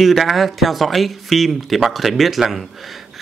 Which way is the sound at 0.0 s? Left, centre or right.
Centre.